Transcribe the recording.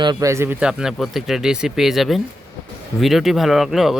প্রাইসের ভিতরে আপনার প্রত্যেকটা ড্রেসই পেয়ে যাবেন। ভিডিওটি ভালো লাগলে।